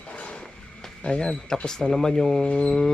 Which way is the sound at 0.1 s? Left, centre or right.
Left.